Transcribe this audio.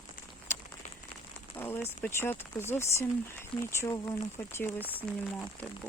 Але спочатку зовсім нічого не хотілося знімати, бо